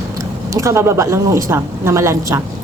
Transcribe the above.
Ang kabababa lang nung isa na malansya.